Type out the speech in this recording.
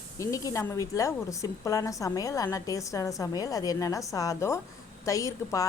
இன்றைக்கி நம்ம வீட்டில் ஒரு சிம்பிளான சமையல், ஆனால் டேஸ்ட்டான சமையல். அது என்னென்னா சாதம். தயிருக்கு.